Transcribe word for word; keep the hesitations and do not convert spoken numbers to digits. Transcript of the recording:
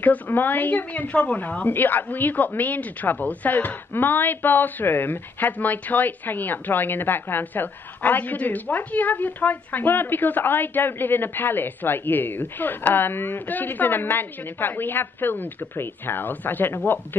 Because my... Don't get me in trouble now. Well, you got me into trouble. So my bathroom has my tights hanging up drying in the background. So I couldn't... As you do. Why do you have your tights hanging? Well, because I don't live in a palace like you. Um, she lives in a mansion. In fact, we have filmed Gurpreet's house. I don't know what